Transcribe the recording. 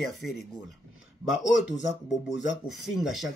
Ya Ferre Gola, baoyo toza boza kofinga chaque.